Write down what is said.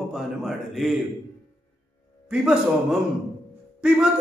ಪಾನ ಮಾಡಲಿ. ಪಿಬ ಸೋಮಂ, ಪಿಬತು.